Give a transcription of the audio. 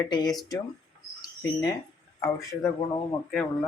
ടേസ്റ്റും പിന്നെ ഔഷധ ഗുണവുമൊക്കെ ഉള്ള.